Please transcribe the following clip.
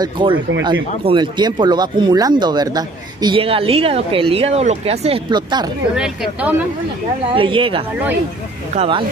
Alcohol, con el tiempo lo va acumulando, ¿verdad? Y llega al hígado, que el hígado lo que hace es explotar. El que toma le llega. Cabal.